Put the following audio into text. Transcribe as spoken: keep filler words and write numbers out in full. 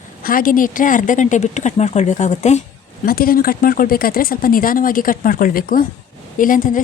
ಹಾಗೆಯೇ ಇಟ್ಟರೆ ಅರ್ಧ ಗಂಟೆ ಬಿಟ್ಟು ಕಟ್ ಮಾಡ್ಕೊಳ್ಬೇಕಾಗುತ್ತೆ. ಮತ್ತು ಇದನ್ನು ಕಟ್ ಮಾಡ್ಕೊಳ್ಬೇಕಾದ್ರೆ ಸ್ವಲ್ಪ ನಿಧಾನವಾಗಿ ಕಟ್ ಮಾಡ್ಕೊಳ್ಬೇಕು, ಇಲ್ಲಾಂತಂದರೆ.